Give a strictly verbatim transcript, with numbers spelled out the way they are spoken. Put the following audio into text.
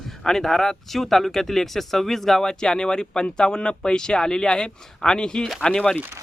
आणि धाराशिव तालुक्यातील एकशे सव्वीस गावाची आणेवारी पंचावन्न पैसे आलेली आहे आणि ही आणेवारी.